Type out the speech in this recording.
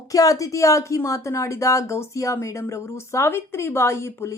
ಮುಖ್ಯ ಅತಿಥಿಯಾಗಿ ಮಾತನಾಡಿದ ಗೌಸಿಯಾ ಮೇಡಂ ರವರು ಸಾವಿತ್ರಿಬಾಯಿ ಫುಲೆ.